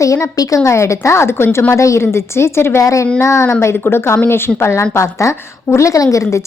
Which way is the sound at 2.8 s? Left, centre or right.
Left.